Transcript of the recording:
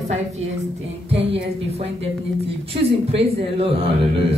5 years and 10 years before indefinite leave. Choosing, praise the Lord. Hallelujah.